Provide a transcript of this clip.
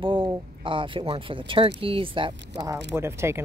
If it weren't for the turkeys, that would have taken